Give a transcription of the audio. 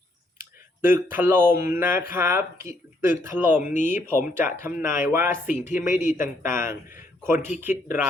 ตึกถล่มนะครับ ตึกถล่มนี้ผมจะทำนายว่าสิ่งที่ไม่ดีต่างๆ คนที่คิดร้